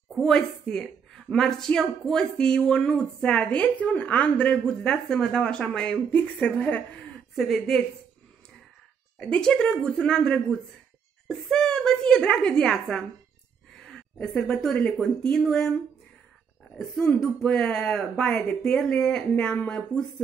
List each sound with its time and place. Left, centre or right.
0.2 s a woman's voice: centre
7.3 s speech: centre
9.2 s a woman's voice: centre
13.7 s a sound: centre
15.0 s speech: centre
17.2 s a woman's voice: centre